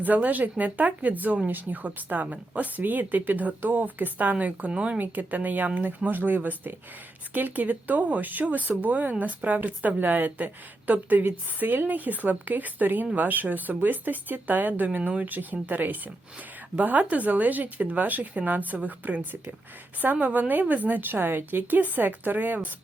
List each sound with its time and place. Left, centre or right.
0.0 s speech: right
4.9 s speech: right